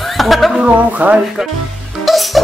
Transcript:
어디로 갈까?